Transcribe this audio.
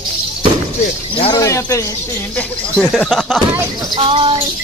Bye to all.